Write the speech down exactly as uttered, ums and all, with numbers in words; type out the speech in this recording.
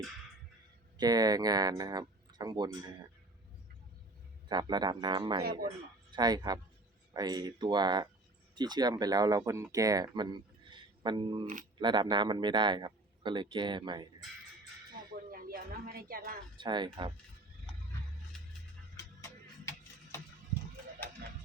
แก้งานนะครับ ข้างบนนะฮะ จับระดับน้ำใหม่ แก้บนเหรอ ใช่ครับ ไอตัว ที่เชื่อมไปแล้วเราเพิ่นแก้มัน มันระดับน้ำมันไม่ได้ครับ ก็เลยแก้ใหม่ แก้บนอย่างเดียวเนาะไม่ได้แก้ล่าง ใช่ครับ